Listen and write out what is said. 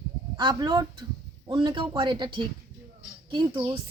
Upload অন্য কেউ করে এটা ঠিক, কিন্তু।